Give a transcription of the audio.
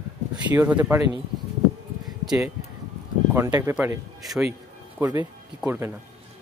Sure হতে পারেনি যে কন্ট্রাক্ট পেপারে সই করবে কি করবে না।